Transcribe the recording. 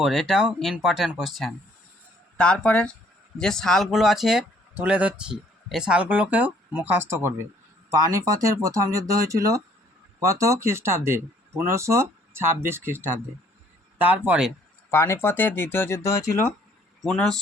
এটাও important question. তারপরের যে সালগুলো আছে তুলে ধরছি, এই সালগুলোকেও মুখস্থ করবে। পানিপথের প্রথম যুদ্ধ হয়েছিল কত খ্রিস্টাব্দে? 1526 খ্রিস্টাব্দে। তারপরে পানিপথের দ্বিতীয় যুদ্ধ হয়েছিল 1500।